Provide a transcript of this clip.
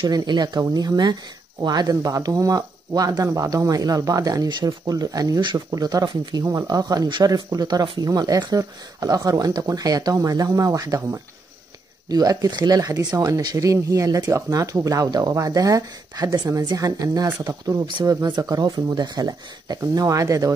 إلى كونهما وعدا بعضهما إلى البعض أن يشرف كل طرف فيهما الآخر، وأن تكون حياتهما لهما وحدهما. ليؤكد خلال حديثه أن شيرين هي التي أقنعته بالعودة، وبعدها تحدث مازحا أنها ستقتله بسبب ما ذكره في المداخلة، لكنه عاد.